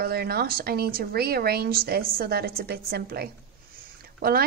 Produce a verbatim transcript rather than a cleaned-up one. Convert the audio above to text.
Or not, I need to rearrange this so that it's a bit simpler. Well, I